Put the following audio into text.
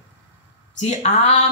Sie